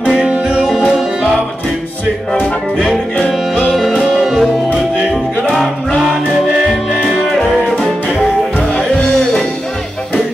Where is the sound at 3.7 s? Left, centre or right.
Centre.